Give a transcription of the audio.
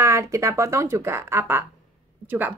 Kita potong juga apa juga.